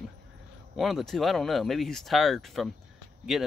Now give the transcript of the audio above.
One of the two, I don't know. Maybe he's tired from getting